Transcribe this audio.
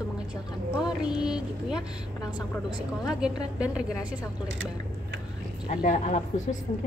Mengecilkan pori gitu ya, merangsang produksi kolagen dan regenerasi sel kulit baru. Ada alat khusus mungkin?